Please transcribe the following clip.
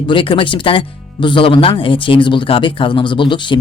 Burayı kırmak için bir tane buzdolabından, evet, şeyimizi bulduk abi. Kazmamızı bulduk. Şimdi.